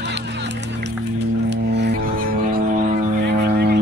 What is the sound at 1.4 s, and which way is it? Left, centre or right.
Music, right.